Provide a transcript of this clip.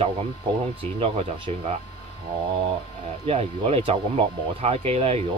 咁普通剪咗佢就算㗎啦。因為如果你就咁落磨胎機咧，如果